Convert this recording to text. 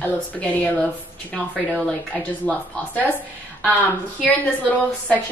I love spaghetti, I love chicken Alfredo, like I just love pastas. Here in this little section